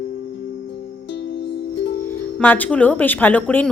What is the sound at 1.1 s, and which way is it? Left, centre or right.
Music, left.